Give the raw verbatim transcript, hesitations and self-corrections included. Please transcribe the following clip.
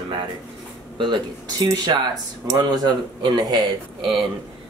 Matter. But look at two shots. One was up in the head, and.